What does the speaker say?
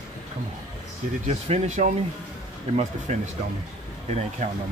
Come on. Did it just finish on me? It must have finished on me. It ain't counting no more.